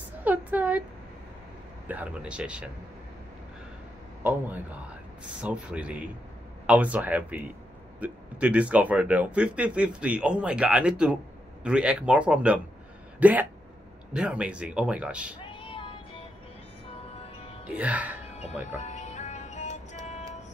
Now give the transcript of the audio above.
So tight. The harmonization. Oh my god, so pretty. I was so happy to discover them. 50-50. Oh my god, I need to react more from them. They're amazing. Oh my gosh. Yeah. Oh my god.